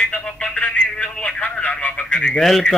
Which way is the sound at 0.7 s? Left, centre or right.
Left.